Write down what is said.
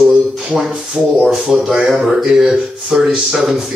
0.4 foot diameter, ear 37 feet.